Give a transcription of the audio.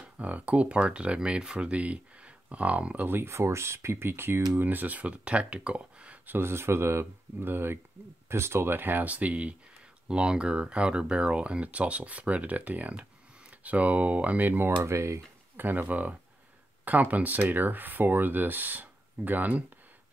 A cool part that I've made for the Elite Force PPQ, and this is for the tactical. So this is for the pistol that has the longer outer barrel, and it's also threaded at the end. So I made more of a kind of a compensator for this gun.